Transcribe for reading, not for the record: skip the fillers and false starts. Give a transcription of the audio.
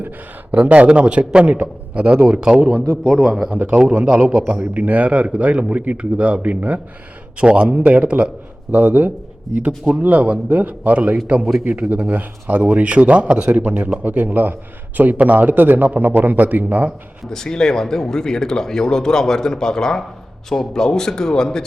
ரெண்டாவது நம்ம செக் பண்ணிட்டோம். அதாவது ஒரு கவுர் வந்து போடுவாங்க, அந்த கவுர் வந்து அளவு பார்ப்பாங்க, இப்படி நேராக இருக்குதா இல்லை முறுக்கிட்டு இருக்குதா அப்படின்னு. ஸோ அந்த இடத்துல, அதாவது இதுக்குள்ளே வந்து மரம் லைட்டாக முறுக்கிட்டு இருக்குதுங்க. அது ஒரு இஷ்யூ தான், அதை சரி பண்ணிடலாம். ஓகேங்களா? ஸோ இப்போ நான் அடுத்தது என்ன பண்ண போகிறேன்னு பார்த்தீங்கன்னா, இந்த சீலையை வந்து உருவி எடுக்கலாம். எவ்வளோ தூரம் வருதுன்னு பார்க்கலாம். ஸோ ப்ளவுஸுக்கு வந்து